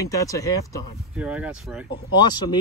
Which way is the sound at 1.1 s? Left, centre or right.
Centre.